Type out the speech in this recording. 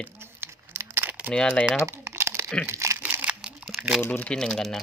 เนื้ออะไรนะครับ ดูรุ่นที่หนึ่งกันนะ